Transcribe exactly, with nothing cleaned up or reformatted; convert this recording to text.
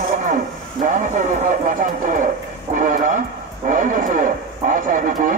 වන යාමක වසන්තය කොරෝනා වෛරසය ආසාදිතයින්.